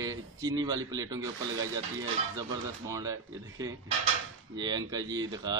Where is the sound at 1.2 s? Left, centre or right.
Right.